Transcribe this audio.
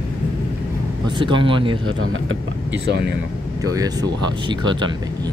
我是刚刚列车站的112年了，9月15号，汐科站北。